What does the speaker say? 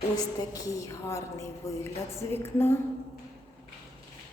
Ось такий гарний вигляд з вікна.